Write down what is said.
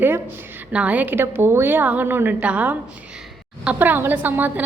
நான் ஆயா கிட்ட போயே ஆகணுன்னுட்டா. அப்புறம் அவளை சமாதானம்.